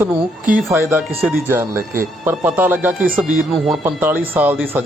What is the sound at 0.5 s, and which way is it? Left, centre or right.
A man's voice, centre.